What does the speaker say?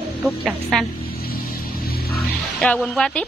Cúc đọt xanh. Rồi Quỳnh qua tiếp.